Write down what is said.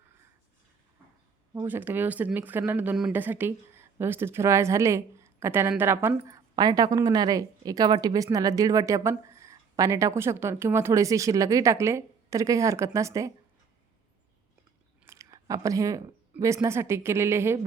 बघू शकता, व्यवस्थित मिक्स करणार 2 मिनटासाठी. व्यवस्थित फ्राय झाले का त्यानंतर आपण पाणी टाकून घेणार आहे. एका वाटी बेसनाला 1.5 वाटी आपण पाणी टाकू शकतो किंवा थोडेसे शिल्लकही टाकले तरी काही हरकत नसते. आपण हे बेसनासाठी केलेले हे.